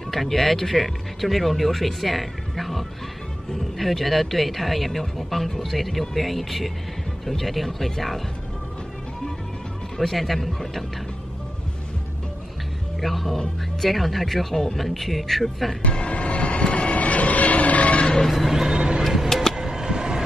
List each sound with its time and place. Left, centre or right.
0.1 s speech: centre
9.9 s speech: centre
13.0 s speech: centre
15.9 s train: left
18.0 s a sound: centre
18.3 s music: centre
18.8 s music: right
19.2 s a sound: centre
19.5 s a sound: centre